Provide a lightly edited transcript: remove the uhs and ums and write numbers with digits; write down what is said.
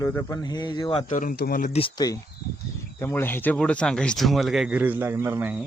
होतं, पण हे जे वातावरण तुम्हाला दिसतंय त्यामुळे ह्याच्या पुढे सांगायची तुम्हाला काही गरज लागणार नाही.